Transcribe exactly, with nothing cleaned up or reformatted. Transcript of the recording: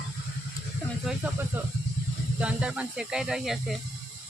તમે જોઈ શકો છો કે અંદર પણ શેકાઈ રહ્યા છે.